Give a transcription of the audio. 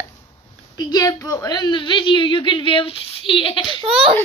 Yeah, but in the video you're going to be able to see it. Oh!